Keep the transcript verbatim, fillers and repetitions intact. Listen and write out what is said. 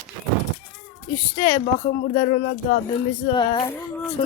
İşte bakın, burada Ronaldo abimiz var.